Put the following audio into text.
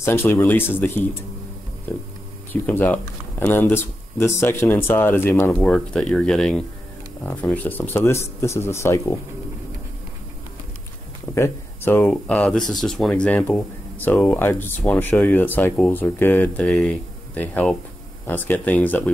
Essentially releases the heat. So Q comes out, and then this section inside is the amount of work that you're getting from your system. So this is a cycle. Okay, so this is just one example. So I just want to show you that cycles are good. They help us get things that we